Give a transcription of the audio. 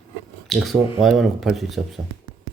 X, Y1을 곱할 수 있어, 없어?